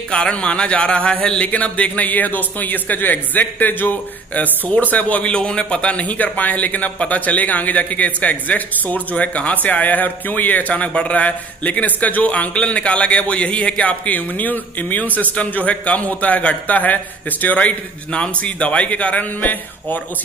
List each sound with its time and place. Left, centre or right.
0.1 s a man's voice: left
5.3 s a man's voice: left